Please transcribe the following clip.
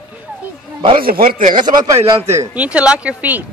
Párese fuerte, hágase más para adelante. You need to lock your feet.